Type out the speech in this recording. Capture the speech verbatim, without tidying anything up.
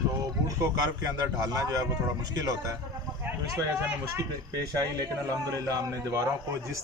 तो वुड को कर्व के अंदर ढालना जो है वो थोड़ा मुश्किल होता है, तो इस वजह से हमें मुश्किल पेश आई। लेकिन अल्हम्दुलिल्लाह हमने दीवारों को जिस।